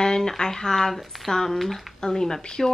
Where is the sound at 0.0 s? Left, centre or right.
Centre.